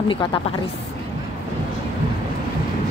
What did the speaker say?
Di kota Paris.